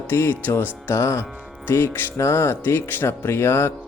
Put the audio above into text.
ಚೋಸ್ತ ತೀಕ್ಷ್ಣ ತೀಕ್ಷ್ಣಪ್ರಿಯ.